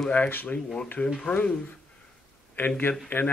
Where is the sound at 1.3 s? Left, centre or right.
Left.